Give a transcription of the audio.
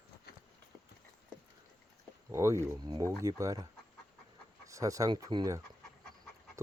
어휴, 모기 봐라. 사상충약.